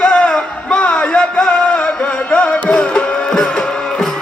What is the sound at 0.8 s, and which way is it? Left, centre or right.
Music, left.